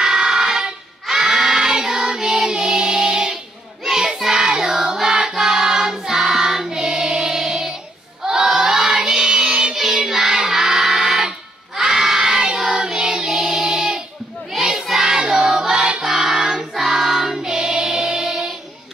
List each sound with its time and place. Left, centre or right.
0.0 s a sound: centre
1.0 s child singing: centre
3.8 s choir: centre
6.8 s music: centre
8.2 s child singing: centre